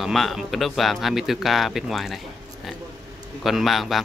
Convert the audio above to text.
Mạ một cái lớp vàng 24K bên ngoài này. Đấy. Còn màng vàng.